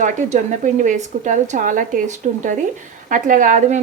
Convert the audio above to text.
కాబట్టి జొన్న పిండి వేసుకుంటారు, చాలా టేస్ట్ ఉంటుంది. అట్లా కాదు, మేము.